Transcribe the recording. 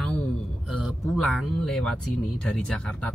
Mau pulang lewat sini dari Jakarta.